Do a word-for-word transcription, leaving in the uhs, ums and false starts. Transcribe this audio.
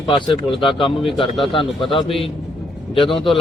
پاسے پل دا کم وی کردا۔ تہانوں پتہ وی جدوں توں۔